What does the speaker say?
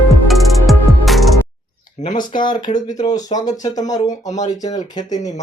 નમસ્કાર ખેડૂત મિત્રો, સ્વાગત છે તમારું અમારી ચેનલ ખેતીની.